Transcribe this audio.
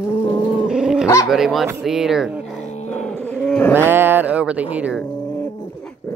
Everybody wants the heater. Mad over the heater.